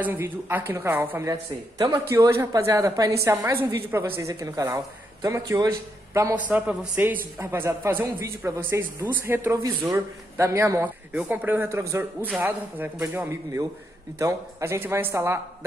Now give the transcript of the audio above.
Mais um vídeo aqui no canal Família C. Tamo aqui hoje, rapaziada, para iniciar mais um vídeo para vocês aqui no canal. Tamo aqui hoje para mostrar para vocês, rapaziada, fazer um vídeo para vocês dos retrovisor da minha moto. Eu comprei o retrovisor usado, rapaziada, comprei de um amigo meu. Então, a gente vai instalar.